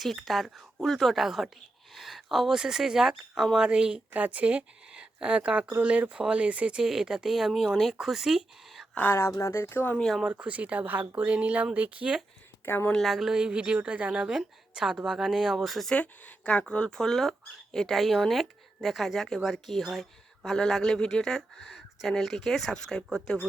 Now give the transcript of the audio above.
ঠিক তার উল্টোটা ঘটে। অবশেষে যাক, আমার এই গাছে কাঁকরোলের ফল এসেছে, এটাতেই আমি অনেক খুশি। আর আপনাদেরকেও আমি আমার খুশিটা ভাগ করে নিলাম দেখিয়ে। কেমন লাগলো এই ভিডিওটা জানাবেন। ছাদ বাগানে অবশেষে কাঁকরোল ফললো, এটাই অনেক। দেখা যাক এবার কি হয়। ভালো লাগলে ভিডিওটা চ্যানেলটিকে সাবস্ক্রাইব করতে ভুল।